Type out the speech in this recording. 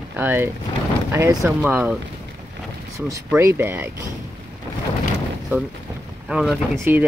I had some Sprayback. So I don't know if you can see